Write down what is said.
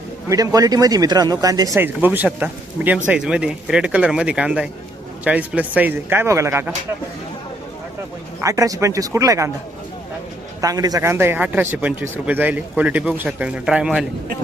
Medium क्वालिटीमध्ये मित्रांनो, कांद्याची size बघू शकता. मीडियम साईजमध्ये रेड कलरमध्ये कांदा आहे. 40+ साईज आहे. काय बघायला काका? 1825. कुठला आहे कांदा? तांगडीचा कांदा आहे. 1825 रुपये जाईल. क्वालिटी बघू शकता, ड्राय माल आहे.